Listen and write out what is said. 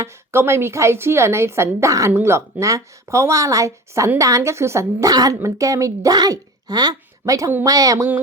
ก็ไม่มีใครเชื่อในสันดานมึงหรอกนะ เพราะว่าอะไรสันดานก็คือสันดานมันแก้ไม่ได้ฮะไม่ทั้งแม่มึง